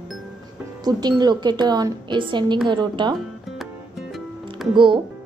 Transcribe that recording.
Putting locator on ascending aorta. Go.